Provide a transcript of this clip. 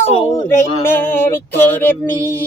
Oh, they medicated me.